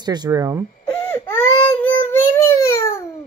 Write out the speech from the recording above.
Sister's room.